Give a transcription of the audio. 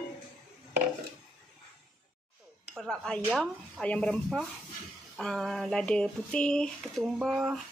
Perap ayam, ayam berempah, lada putih, ketumbar.